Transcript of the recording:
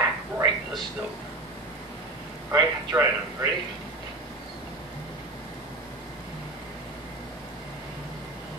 Right in the snoot. All right, try it on. Ready?